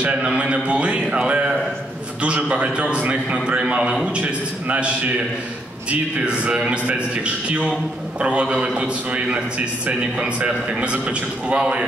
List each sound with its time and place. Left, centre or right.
0.0 s a man's voice: right